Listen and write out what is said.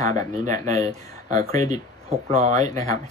าแบบนี้เนี่ยในเครดิต 600 นะครับ